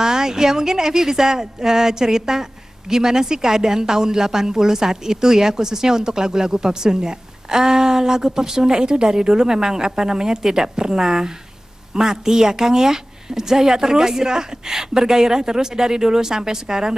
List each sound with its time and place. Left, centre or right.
0.0 s speech: right